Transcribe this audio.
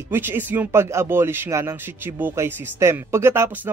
Which is yung pag-abolish nga ng Shichibukai system. Pagkatapos